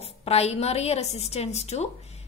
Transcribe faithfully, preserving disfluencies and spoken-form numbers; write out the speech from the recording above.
Primary resistance to.